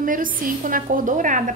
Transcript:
Número 5 na cor dourada.